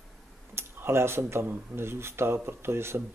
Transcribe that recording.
Ale já jsem tam nezůstal, protože jsem